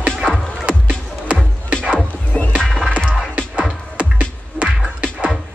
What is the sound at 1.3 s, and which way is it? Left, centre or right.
Music, right.